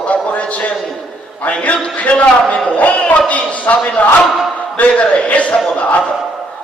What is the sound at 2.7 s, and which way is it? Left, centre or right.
Music, left.